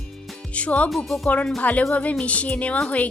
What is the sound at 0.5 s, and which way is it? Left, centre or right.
Music, left.